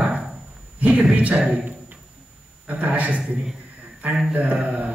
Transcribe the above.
ಹೀಗೆ ರೀಚ್ ಆಗಲಿ ಅಂತ ಆಶಿಸ್ತೀನಿ. ಆ್ಯಂಡ್.